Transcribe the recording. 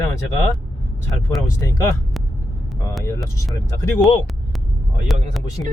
제가 잘 보관하고 있을 테니까 연락 주시기 바랍니다. 그리고 이왕 영상 보신 김에.